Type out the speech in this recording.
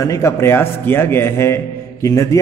का प्रयास किया गया है कि नदियाँ।